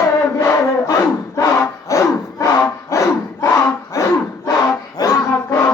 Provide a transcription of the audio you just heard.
আল্লাহ আল্লাহ আল্লাহ আল্লাহ।